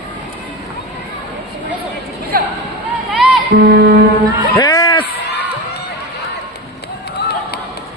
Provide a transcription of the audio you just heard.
Yes.